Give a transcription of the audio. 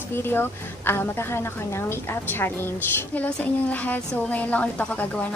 Video, magkakaroon ako ng makeup challenge. Hello sa inyong lahat. So, ngayon lang ulit ako gagawa ng